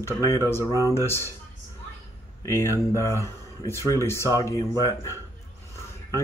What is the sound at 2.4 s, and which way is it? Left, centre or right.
Speech, centre.